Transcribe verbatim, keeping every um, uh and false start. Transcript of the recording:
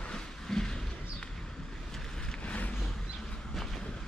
(no speech)